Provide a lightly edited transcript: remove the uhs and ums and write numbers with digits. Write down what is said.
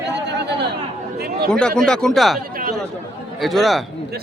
কোনটা কোনটা কোনটা? এই জোড়া।